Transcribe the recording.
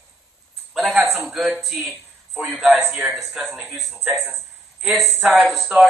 But I got some good tea for you guys here discussing the Houston Texans. It's time to start.